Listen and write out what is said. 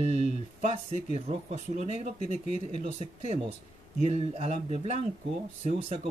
El fase, que es rojo, azul o negro, tiene que ir en los extremos, y el alambre blanco se usa como